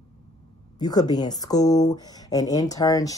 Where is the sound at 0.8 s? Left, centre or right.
Centre.